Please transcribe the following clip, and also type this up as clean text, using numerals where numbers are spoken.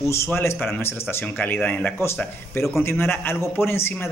usuales para nuestra estación cálida en la costa, pero continuará algo por encima.